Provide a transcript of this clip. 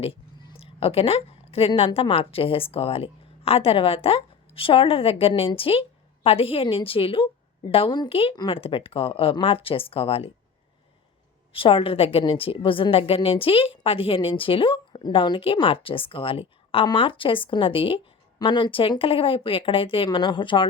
ఓకేనా? క్రిందంతా మార్క్ చేసేసుకోవాలి. ఆ తర్వాత షోల్డర్ దగ్గర నుంచి 15 ఇంచీలు డౌన్కి మడత మార్క్ చేసుకోవాలి. షోల్డర్ దగ్గర నుంచి, భుజం దగ్గర నుంచి 15 ఇంచీలు డౌన్కి మార్క్ చేసుకోవాలి. ఆ మార్క్ చేసుకున్నది మనం చెంకల వైపు ఎక్కడైతే మనం షోల్డర్